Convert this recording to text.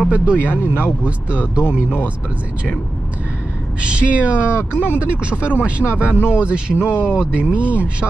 Aproape 2 ani, în august 2019. Și când m-am întâlnit cu șoferul, mașina avea 99.600.